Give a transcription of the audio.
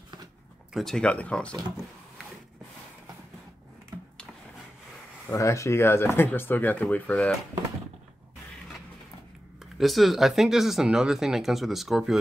We'll take out the console. Oh, actually, you guys, I think we're still gonna have to wait for that. I think this is another thing that comes with the Scorpio